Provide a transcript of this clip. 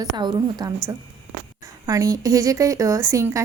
आवरून होतं आमचं. आणि हे जे काही सिंक आहे.